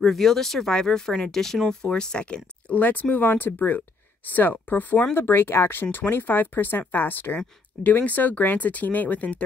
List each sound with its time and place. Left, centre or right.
0.0 s speech: centre
2.7 s speech: left
5.1 s speech: left